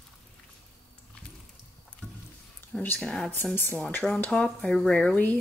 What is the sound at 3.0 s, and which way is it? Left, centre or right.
Speech, centre.